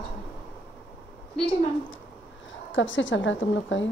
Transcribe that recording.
लीजिए मैम। कब से चल रहा है तुम लोग का ये?